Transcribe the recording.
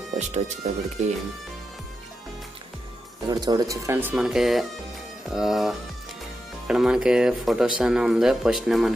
First వచ్చేటప్పటికి ఇక్కడ చూడొచ్చు ఫ్రెండ్స్, మనకి ఇక్కడ మనకి ఫొటోస్ అని ఉంది. ఫస్ట్.